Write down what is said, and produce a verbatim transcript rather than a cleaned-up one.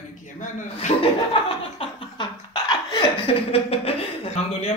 की है मैंने। हम दुनिया।